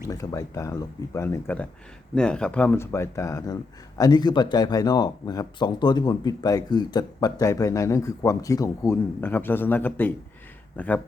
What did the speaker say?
ไม่สบายตาหลบอีกบ้านหนึ่งก็ได้เนี่ยครับภาพมันสบายตานั้นอันนี้คือปัจจัยภายนอกนะครับสองตัวที่ผมปิดไปคือจัดปัจจัยภายในนั่นคือความคิดของคุณนะครับทัศนคติ นะครับ